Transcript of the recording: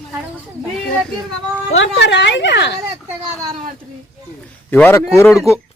ఇవాళ కూర ఉడుకు.